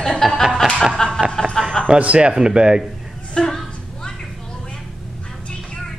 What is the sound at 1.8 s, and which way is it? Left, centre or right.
Speech, left.